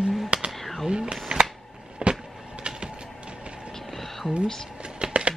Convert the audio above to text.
House. House.